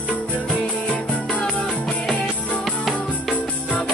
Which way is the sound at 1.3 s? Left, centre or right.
Centre.